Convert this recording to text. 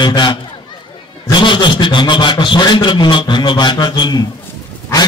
एउटा जबरजस्ती ढङ्गबाट, षड्यन्त्रमूलक ढङ्गबाट जुन।